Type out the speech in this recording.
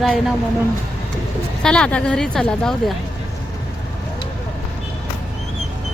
जाईना म्हणून. चला आता घरी चला, जाऊ द्या.